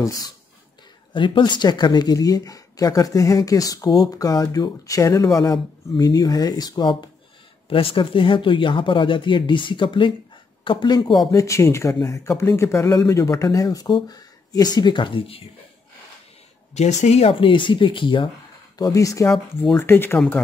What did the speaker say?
Ripples check करने के लिए क्या करते हैं कि स्कोप का जो चैनल वाला मेन्यू है इसको आप प्रेस करते हैं तो यहाँ पर आ जाती है DC coupling. Coupling को आपने चेंज करना है। कपलिंग के पैरेलल में जो बटन है उसको एसी पे कर दीजिए। जैसे ही आपने एसी पे किया तो अभी इसके आप वोल्टेज कम कर।